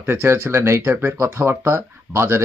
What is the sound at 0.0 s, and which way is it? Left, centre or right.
Speech, right.